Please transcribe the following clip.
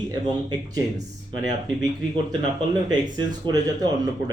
এবং এক্সচেঞ্জ, মানে আপনি বিক্রি করতে না পারলে ওটা এক্সচেঞ্জ করে যাতে অন্য প্রোডাক্ট।